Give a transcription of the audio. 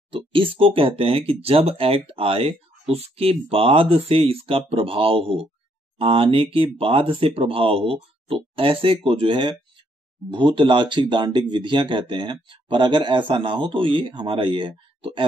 तो इसको कहते हैं कि जब एक्ट आए उसके बाद से इसका प्रभाव हो, आने के बाद से प्रभाव हो, तो ऐसे को जो है भूतलाक्षिक दांडिक विधियां कहते हैं। पर अगर ऐसा ना हो तो ये हमारा ये है। तो।